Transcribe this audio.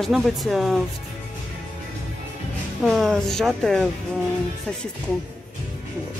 Должно быть сжатое в сосиску. Вот.